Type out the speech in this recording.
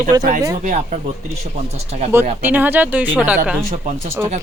Price হবে আপনার 3250 টাকা করে, 3200 টাকা। 3250 টাকা।